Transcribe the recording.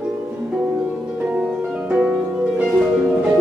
(no speech)